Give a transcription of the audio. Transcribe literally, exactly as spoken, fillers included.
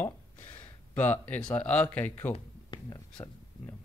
But it's like, okay, cool. You know, so, you know,